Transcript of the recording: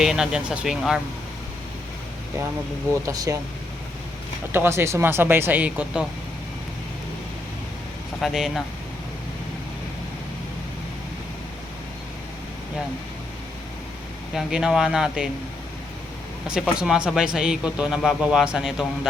Kadena dyan sa swing arm. Kaya mabubutas yan. Ito kasi sumasabay sa ikot to. Sa kadena. Yan. Kaya ang ginawa natin, kasi pag sumasabay sa ikot to, nababawasan itong